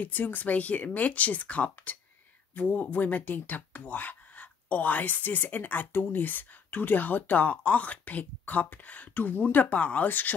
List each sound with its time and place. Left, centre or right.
0.0 s speech: left